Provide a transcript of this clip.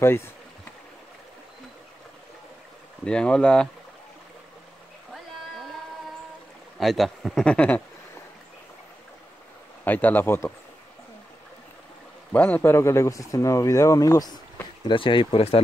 Face. Digan hola. Hola. Ahí está. Ahí está la foto. Bueno, espero que les guste este nuevo video, amigos. Gracias ahí por estar.